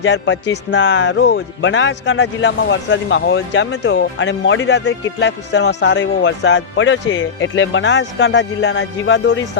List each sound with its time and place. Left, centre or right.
0.0 s speech: left